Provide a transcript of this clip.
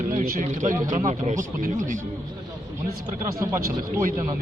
Стріляючи, кидають гранатами, господи, люди. Вони це прекрасно бачили, хто йде на них.